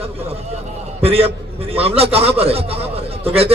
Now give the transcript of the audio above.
फिर ये मामला कहां पर है? तो कहते